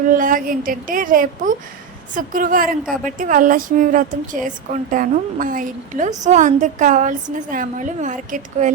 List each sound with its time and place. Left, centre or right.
0.1 s a woman's voice: right